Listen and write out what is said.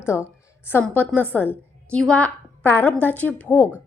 संपत नसल किंवा प्रारब्धाचे भोग.